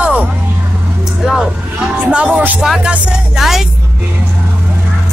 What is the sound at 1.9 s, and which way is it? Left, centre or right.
Music, centre.